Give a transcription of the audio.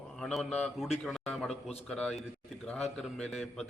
ಹಣವನ್ನ ಕ್ರೋಢೀಕರಣ ಮಾಡೋಕ್ಕೋಸ್ಕರ ಈ ರೀತಿ ಗ್ರಾಹಕರ ಮೇಲೆ ಪದೇ.